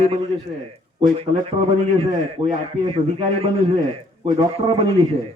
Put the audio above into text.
બની જશે, કોઈ કલેક્ટર બની જશે, કોઈ આઈપીએસ અધિકારી બની જશે, કોઈ ડોક્ટર બની જશે.